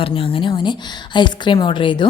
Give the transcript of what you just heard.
പറഞ്ഞു. അങ്ങനെ ഓന് ice cream order ചെയ്തു.